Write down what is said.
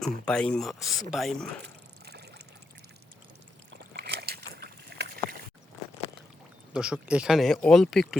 বাইম মাছ, বাইম। দর্শক, এখানে অল্প একটু।